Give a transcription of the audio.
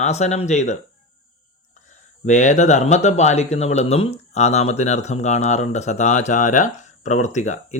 ശാസനം ചെയ്ത് വേദധർമ്മത്തെ പാലിക്കുന്നവളെന്നും ആ നാമത്തിനർത്ഥം കാണാറുണ്ട്. സദാചാര പ്രവർത്തിക.